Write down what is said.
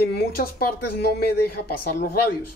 En muchas partes no me deja pasar los radios.